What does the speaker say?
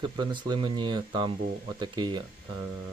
Принесли мені, там був отакий.